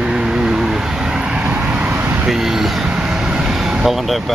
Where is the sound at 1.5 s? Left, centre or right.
Right.